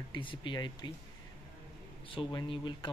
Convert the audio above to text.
TCP/IP. So when you will come